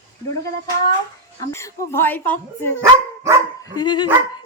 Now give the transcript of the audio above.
ডোডোকে দেখাও। ও ভয় পাচ্ছে।